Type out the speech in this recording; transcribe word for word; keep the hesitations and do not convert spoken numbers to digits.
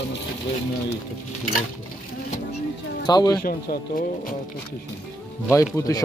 Cały? Tysiąca to, a to tysiąc. Dwa i pół tysiąca.